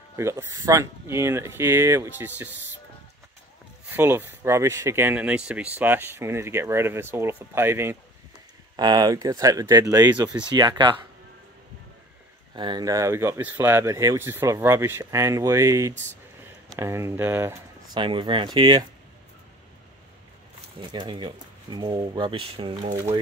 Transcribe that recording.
We've got the front unit here, which is just full of rubbish. Again, it needs to be slashed. We need to get rid of this all off the paving. We've got to take the dead leaves off this yucca. And we got this flower bed here, which is full of rubbish and weeds. And same with around here. You go, you got more rubbish and more weeds.